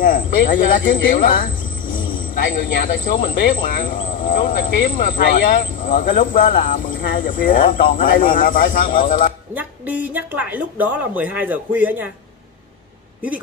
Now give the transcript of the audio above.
Biết tại vì ta chứng kiến mà. Tại người nhà ta xuống mình biết mà, xuống ta kiếm thay á. Rồi cái lúc đó là 12 giờ khuya anh còn ở đây luôn hả? Tại sao mà Nhắc đi nhắc lại lúc đó là 12 giờ khuya á nha. Quý vị.